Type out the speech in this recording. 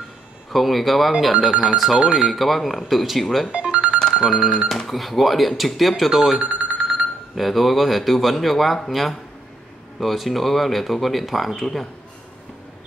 Không thì các bác nhận được hàng xấu thì các bác tự chịu đấy. Còn gọi điện trực tiếp cho tôi để tôi có thể tư vấn cho các bác nhá. Rồi xin lỗi các bác, để tôi có điện thoại một chút nhá.